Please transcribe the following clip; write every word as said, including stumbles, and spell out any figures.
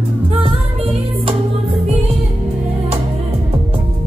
I need someone feeling.